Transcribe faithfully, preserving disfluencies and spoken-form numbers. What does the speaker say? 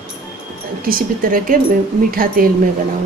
किसी भी तरह के मीठा तेल में बना हुआ।